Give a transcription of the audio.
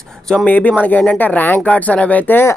so maybe మనకి ఏంటంటే rank cards అనేవి అయితే